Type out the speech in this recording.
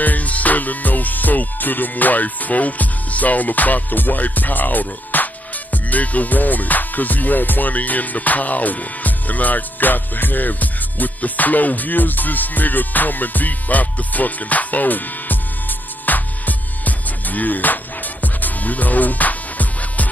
Ain't selling no soap to them white folks. It's all about the white powder. Nigga want it, cause he want money and the power. And I got to have it with the flow. Here's this nigga coming deep out the fucking fold. Yeah, you know.